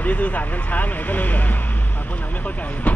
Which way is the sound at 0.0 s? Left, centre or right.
Left.